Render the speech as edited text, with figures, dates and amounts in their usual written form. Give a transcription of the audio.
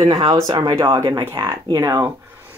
In the house are my dog and my cat, you know.